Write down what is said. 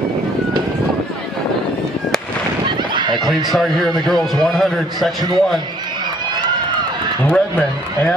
A clean start here in the girls 100, section 1. Redmond and